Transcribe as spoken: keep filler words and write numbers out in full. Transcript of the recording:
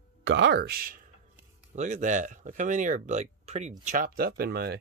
Gosh, look at that. Look how many are like pretty chopped up in my